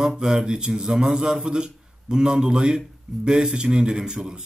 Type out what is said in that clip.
Verdiği için zaman zarfıdır. Bundan dolayı B seçeneğini denemiş oluruz.